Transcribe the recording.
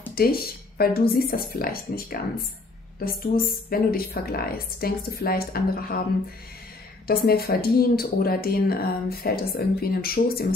Dich, weil du siehst das vielleicht nicht ganz, dass du es, wenn du dich vergleichst, denkst du vielleicht, andere haben das mehr verdient oder denen fällt das irgendwie in den Schoß, die müssen.